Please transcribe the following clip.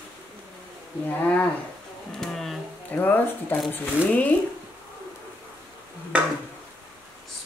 Ya. Terus ditaruh sini.